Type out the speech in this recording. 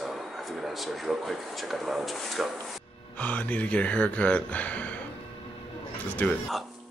So I have to go downstairs real quick, check out the mileage. Let's go. Oh, I need to get a haircut. Let's do it.